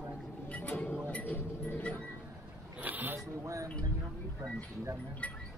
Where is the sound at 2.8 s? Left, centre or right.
Right.